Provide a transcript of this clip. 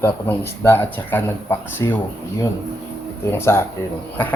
Ako ng isda at saka nagpaksiw. Yun. Ito yung sa akin.